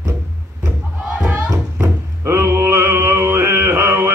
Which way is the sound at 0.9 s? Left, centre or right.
Centre.